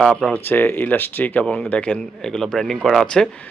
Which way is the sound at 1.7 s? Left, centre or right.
Left.